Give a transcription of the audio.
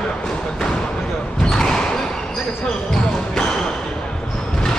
2分钟，那个侧风到那边。